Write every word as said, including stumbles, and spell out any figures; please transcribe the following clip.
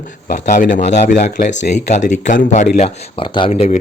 ഭർത്താവിന്റെ മാതാപിതാക്കളെ സ്നേഹിക്കാതിരിക്കാനും പാടില്ല. ഭർത്താവിന്റെ.